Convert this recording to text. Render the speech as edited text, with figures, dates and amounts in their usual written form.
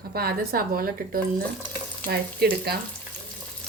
അപ്പോൾ ആദ്യം സബോള ഇട്ടിട്ടൊന്ന് വഴറ്റിയെടുക്കാം.